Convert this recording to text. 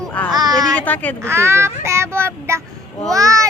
are. এদিকে তাকিয়ে বলতে হবে। Up above the world.